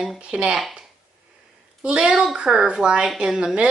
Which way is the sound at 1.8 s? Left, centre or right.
Centre.